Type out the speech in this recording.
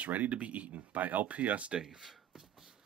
Ready to be eaten by LPS Dave.